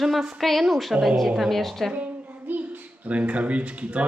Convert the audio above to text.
Że maska Janusza będzie tam jeszcze. Rękawiczki. Rękawiczki, to